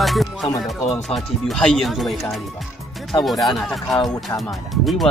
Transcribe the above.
Sama da tsawon sati 2 har yanzu bai ƙare ba. Saboda ana ta kawo wuta, malam. Ni ba.